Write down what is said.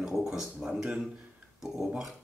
Rohkost wandeln, beobachten.